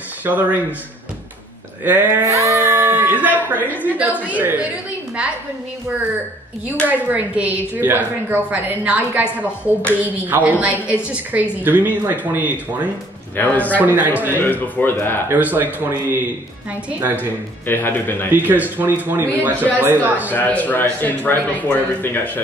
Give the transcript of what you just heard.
Show the rings. Hey, is that crazy? No, we literally met when you guys were engaged, we were boyfriend and girlfriend, and now you guys have a whole baby, and like, it's just crazy. Did we meet in like 2020? That was 2019. It was before that. It was like 2019? 19. It had to have been 19. Because 2020 we went to Playlist. That's right. So and right before everything got shut